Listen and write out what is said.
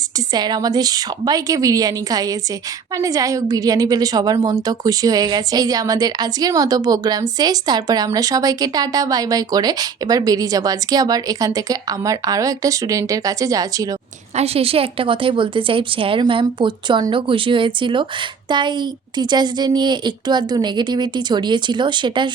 Sir আমাদের সবাইকে বিরিয়ানি খাইয়েছে। মানে যাই হোক, বিরিয়ানি পেলে সবার মন তো খুশি হয়ে গেছে। এই যে আমাদের আজকের মতো প্রোগ্রাম শেষ। তারপরে আমরা সবাইকে tata bye bye করে এবার বেরিয়ে যাবো। আজকে আবার এখান থেকে আমার আরও একটা স্টুডেন্টের কাছে যাওয়া ছিল। আর শেষে একটা কথাই বলতে চাই, স্যার ম্যাম প্রচণ্ড খুশি হয়েছিল। তাই টিচার্স ডে নিয়ে একটু আধটু নেগেটিভিটি ছড়িয়েছিল, সেটা।